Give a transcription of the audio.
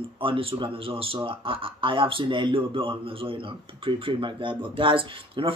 On Instagram as well. So I have seen a little bit of him as well, you know, pretty mad guy. But guys, you know.